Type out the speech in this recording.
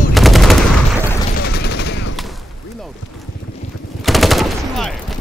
Reloading. Fire.